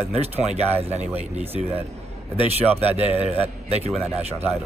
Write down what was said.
And there's 20 guys at any weight in D2 that if they show up that day, that they could win that national title.